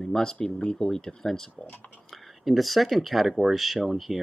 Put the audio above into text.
They must be legally defensible. In the second category shown here,